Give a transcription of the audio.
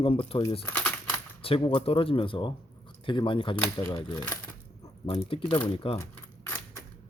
순간부터 이제 재고가 떨어지면서 되게 많이 가지고 있다가 이게 많이 뜯기다 보니까.